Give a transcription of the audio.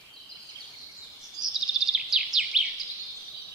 (no speech)